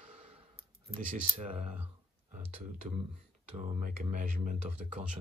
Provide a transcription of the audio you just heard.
This is to make a measurement of the concentration.